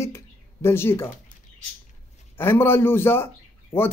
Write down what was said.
بلجيكا. عمران لوزا.